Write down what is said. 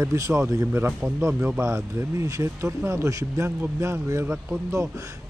Episodio che mi raccontò mio padre, mi dice, è tornato bianco bianco e raccontò.